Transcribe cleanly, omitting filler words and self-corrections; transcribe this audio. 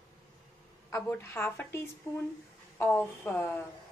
About half a teaspoon of